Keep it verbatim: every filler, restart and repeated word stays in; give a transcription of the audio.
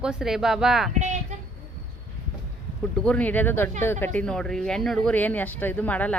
ಕೋಸ್ರೇ ಬಾಬಾ. ಹುಡುಗರ್ನ ಹಿಡಿಯೋದ ದೊಡ್ಡ ಕಠಿಣ ನೋಡ್ರಿ. ಹೆಣ್ಣು ಹುಡುಗರು ಏನು ಅಷ್ಟು ಇದು ಮಾಡಲ್ಲ.